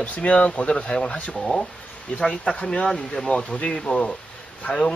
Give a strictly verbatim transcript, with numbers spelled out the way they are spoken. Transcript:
없으면 그대로 사용을 하시고, 이상 있다 하면 이제 뭐 도저히 뭐 사용.